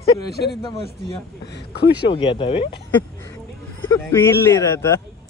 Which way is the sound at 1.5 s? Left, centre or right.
Left.